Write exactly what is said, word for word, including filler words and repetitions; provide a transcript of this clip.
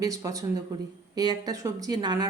বেশ পছন্দ করি। এই একটা সবজি নানা।